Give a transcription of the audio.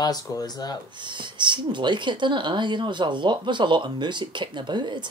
Glasgow, is that? It seemed like it, didn't it? You know, there was a lot of music kicking about at the